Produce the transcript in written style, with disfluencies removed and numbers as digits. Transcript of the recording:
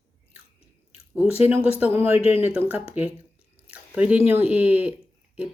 Kung sinong gustong umorder nitong cupcake, pwede niyong.